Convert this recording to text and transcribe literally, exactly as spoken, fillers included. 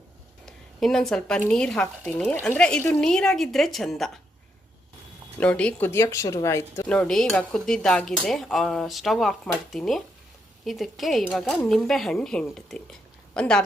ಇನ್ನೊಂದು ಸ್ವಲ್ಪ ನೀರು ಹಾಕ್ತೀನಿ. ಅಂದರೆ ಇದು ನೀರಾಗಿದ್ದರೆ ಚೆಂದ. ನೋಡಿ, ಕುದಿಯೋಕ್ಕೆ ಶುರುವಾಯಿತು. ನೋಡಿ, ಇವಾಗ ಕುದ್ದಿದ್ದಾಗಿದೆ. ಸ್ಟವ್ ಆಫ್ ಮಾಡ್ತೀನಿ. ಇದಕ್ಕೆ ಇವಾಗ ನಿಂಬೆ ಹಣ್ಣು ಹಿಂಡ್ತೀನಿ ಒಂದು.